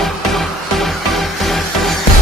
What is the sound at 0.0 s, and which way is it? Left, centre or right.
Music, centre.